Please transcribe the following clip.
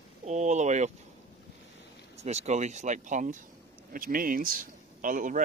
All the way up to this gully, it's like pond, which means our little red.